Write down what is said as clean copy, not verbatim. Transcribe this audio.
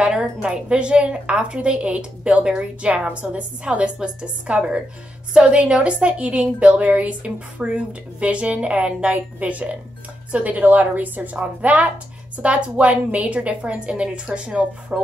Better night vision after they ate bilberry jam. So this is how this was discovered. So they noticed that eating bilberries improved vision and night vision. So they did a lot of research on that. So that's one major difference in the nutritional